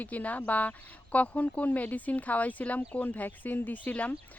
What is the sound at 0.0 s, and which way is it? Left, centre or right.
Speech, left.